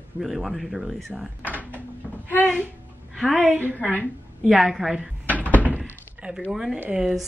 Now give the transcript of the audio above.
Really wanted her to release that. Hey. Hi. You crying? Yeah, I cried. Everyone is